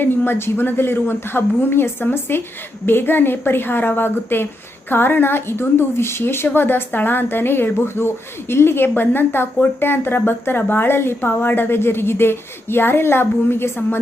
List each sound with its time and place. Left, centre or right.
0.0 s a woman's voice: left